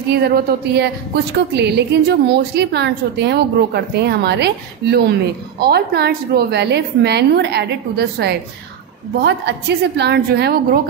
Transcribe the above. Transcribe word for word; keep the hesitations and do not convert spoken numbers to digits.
की ज़रूरत होती है, कुछ को क्ले, लेकिन जो मोस्टली प्लांट्स होते हैं वो ग्रो करते हैं हमारे लोम में। All plants grow well if manure added to the soil. बहुत अच्छे से प्लांट जो हैं वो ग्रो।